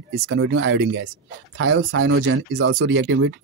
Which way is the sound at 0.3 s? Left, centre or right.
Right.